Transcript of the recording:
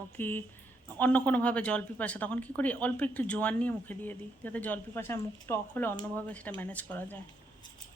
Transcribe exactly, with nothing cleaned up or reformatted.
কি অন্য কোনোভাবে জল পিপাসা, তখন কী করি, অল্প একটু জোয়ান নিয়ে মুখে দিয়ে দিই, যাতে জল পিপাসায় মুখ টক হলে অন্যভাবে সেটা ম্যানেজ করা যায়।